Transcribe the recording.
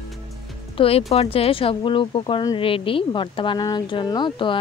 তো এই পর্যায়ে সবগুলো উপকরণ রেডি ভর্তা বানানোর জন্য। তো